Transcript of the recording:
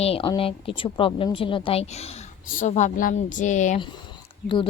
অনেক কিছু প্রবলেম ছিল, তাই সো ভাবলাম যে দুধ।